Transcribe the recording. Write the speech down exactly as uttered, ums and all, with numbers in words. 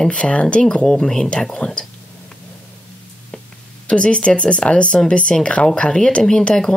Entfernen den groben Hintergrund. Du siehst, jetzt ist alles so ein bisschen grau kariert im Hintergrund.